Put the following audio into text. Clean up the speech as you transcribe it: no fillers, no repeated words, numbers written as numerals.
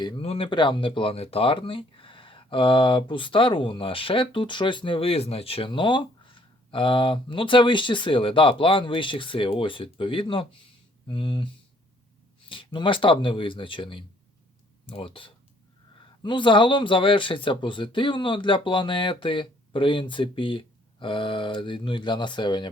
Ну, не прям не планетарний. Пуста руна. Ще тут щось не визначено. Ну, це вищі сили, да, план вищих сил. Ось, відповідно. Ну, масштаб не визначений. От. Ну, загалом завершиться позитивно для планети, в принципі, ну і для населення.